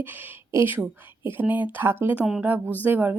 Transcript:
এসো, এখানে থাকলে তোমরা বুঝতেই পারবে।